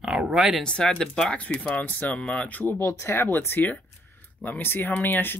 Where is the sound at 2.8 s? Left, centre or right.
Left.